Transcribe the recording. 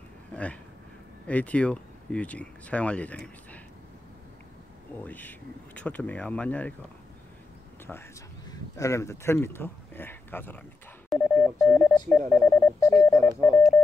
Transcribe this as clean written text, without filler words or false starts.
예, ATU using 사용할 예정입니다. 오이씨, 초점이 안 맞냐 이거. 자, 해서 엘리베이터 10m, 예, 가설합니다. 이렇게 막 전리층이라 해가지고 층에 따라서.